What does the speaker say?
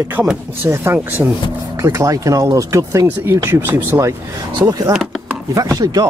A comment and say thanks and click like and all those good things that YouTube seems to like. So look at that. You've actually got